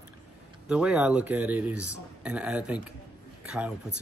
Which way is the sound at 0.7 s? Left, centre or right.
Centre.